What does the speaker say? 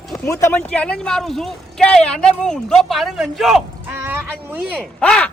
હું તમને ચેલેન્જ મારું છું કે એને હું ઊંધો પાડી રંજો. આ અને મુએ. હા.